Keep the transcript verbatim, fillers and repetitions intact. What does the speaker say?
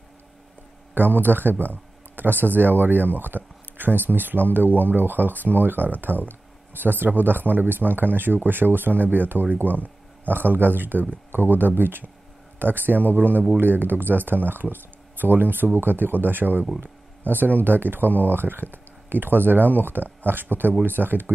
გამოძახებაა, ტრასაზე ავარია მოხდა. ჩვენს მისვლამდე უამრავ ხალხს მოეყარა თავი. სასწრაფო დახმარების მანქანაში უკვე შეუსვენებიათ ორი გვამი, ახალგაზრდები, გოგო და ბიჭი. ტაქსი ამობრუნებული ეგდო გზასთან ახლოს. მძღოლი მსუბუქად იყო დაშავებული. ასე რომ დაკითხვა მოვახერხეთ. კითხვაზე რა მოხდა, აღშფოთებული სახით.